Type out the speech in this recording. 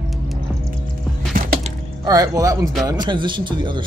All right, well that one's done. Transition to the other